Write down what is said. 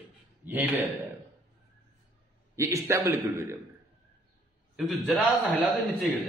यहीं पे रह जाएगा। ये स्टेबल इक्विलिब्रियम है, इसको जरा सा हिला दे नीचे गिर।